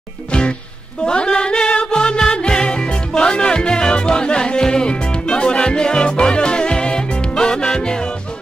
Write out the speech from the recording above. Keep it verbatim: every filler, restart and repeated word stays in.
Bonne année, bonne année, bonne année, bonne année, bonne année, bonne année, bonne année.